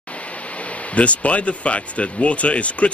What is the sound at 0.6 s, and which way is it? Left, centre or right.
Speech, left.